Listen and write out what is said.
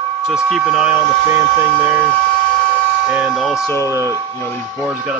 Just keep an eye on the fan thing there. And also, you know, these boards got to